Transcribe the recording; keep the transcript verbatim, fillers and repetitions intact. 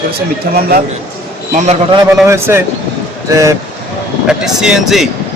করেছে মিথ্যা মামলা। মামলার ঘটনা বলা হয়েছে যে একটি সিএনজি।